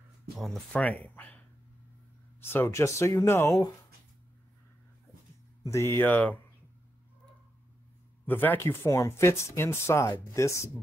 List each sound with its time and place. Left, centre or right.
0.7 s speech: centre
2.4 s speech: left
5.6 s speech: left
8.3 s speech: left